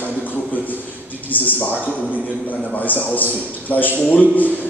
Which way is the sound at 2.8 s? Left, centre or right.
Left.